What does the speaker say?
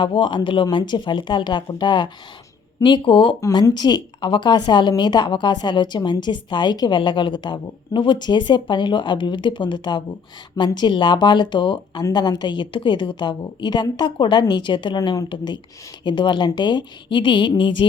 అందులో మంచి ఫలితాలు రాకుండా నీకు మంచి అవకాశాల మీద అవకాశాలు వచ్చి మంచి స్థాయికి వెళ్ళగలుగుతావు. నువ్వు చేసే పనిలో అభివృద్ధి పొందుతావు. మంచి లాభాలతో అందనంత ఎత్తుకు ఎదుగుతావు. ఇదంతా కూడా నీ చేతిలోనే ఉంటుంది. ఎందువల్లంటే ఇది నీ